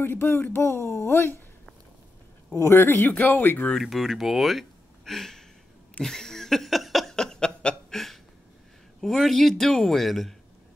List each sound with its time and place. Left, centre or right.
0.0 s speech: left
2.5 s speech: left
3.8 s speech: centre
6.0 s a sound: centre
9.0 s a man's voice: centre